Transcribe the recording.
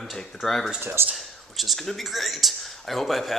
Take the driver's test, which is going to be great. I hope I pass.